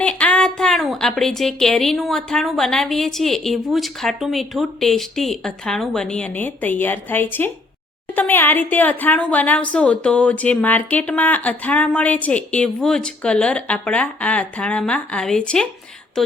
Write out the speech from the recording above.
અને આ અથાણું આપણે જે કેરીનું અથાણું બનાવીએ છીએ એવું જ ખાટું મીઠું ટેસ્ટી અથાણું બની અને તૈયાર થાય છે. તમે આ રીતે અથાણું બનાવશો તો જે માર્કેટમાં અથાણા મળે છે એવો જ કલર આપણા આ અથાણામાં આવે છે. તો